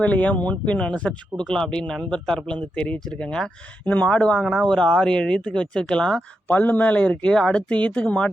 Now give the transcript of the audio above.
விலையை முன்பின் அனுசரித்து கொடுக்கலாம் அப்படின்னு நண்பர் தரப்புலேருந்து தெரிவிச்சிருக்காங்க. இந்த மாடு வாங்கினா ஒரு 6-7 ஈத்துக்கு வச்சிருக்கலாம். பல்லு மேலே இருக்குது. அடுத்த ஈத்துக்கு மாட்டு.